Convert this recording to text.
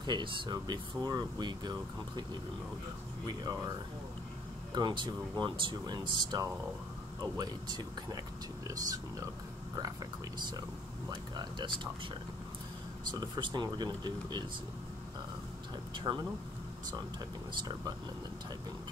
Okay, so before we go completely remote, we are going to want to install a way to connect to this NUC graphically, so like desktop sharing. So the first thing we're going to do is type terminal. So I'm typing the start button and then typing